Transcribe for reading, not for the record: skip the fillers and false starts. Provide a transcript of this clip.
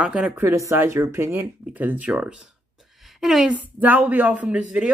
Not gonna criticize your opinion because it's yours. Anyways, that will be all from this video.